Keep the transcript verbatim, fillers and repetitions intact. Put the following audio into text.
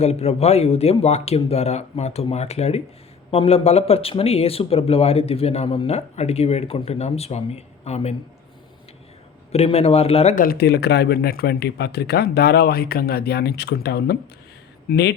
గల ప్రభా, ఈ ఉదయం వాక్యం ద్వారా మాతో మాట్లాడి మమ్మల్ని బలపరచమని యేసు ప్రభుల వారి దివ్యనామంన అడిగి వేడుకుంటున్నాం స్వామి, ఆమెన్. ప్రియమైన వారులారా, గలతీలకు రాయబడినటువంటి పత్రిక ధారావాహికంగా ధ్యానించుకుంటా ఉన్నాం. నేటి.